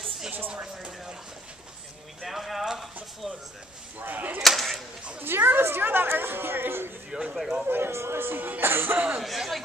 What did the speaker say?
Which is working very well. And we now have the floater. Jared was doing that earlier.